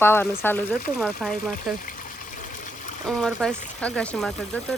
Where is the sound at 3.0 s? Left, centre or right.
Centre.